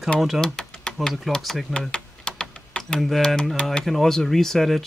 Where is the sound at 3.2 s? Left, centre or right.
Centre.